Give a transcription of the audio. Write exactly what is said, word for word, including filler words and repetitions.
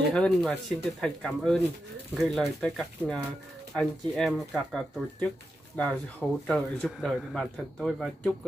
Hơn và xin chân thành cảm ơn gửi lời tới các anh chị em, các tổ chức đã hỗ trợ giúp đỡ cho bản thân tôi và chúc.